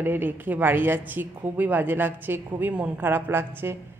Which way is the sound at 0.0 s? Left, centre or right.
Right.